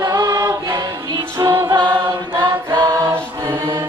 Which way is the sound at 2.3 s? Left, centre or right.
Right.